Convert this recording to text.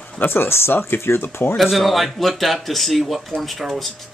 That's gonna suck if you're the porn star. And then I like looked up to see what porn star was.